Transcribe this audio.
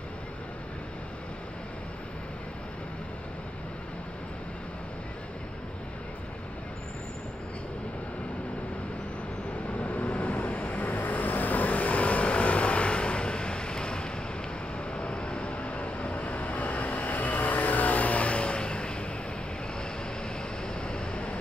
(no speech)